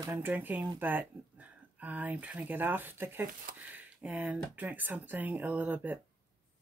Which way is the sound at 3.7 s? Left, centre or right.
Right.